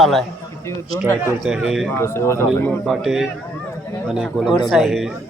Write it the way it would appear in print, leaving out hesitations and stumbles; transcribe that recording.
स्ट्राईकवरती आहे अनिल बाटे आणि गोलंदाज आहे.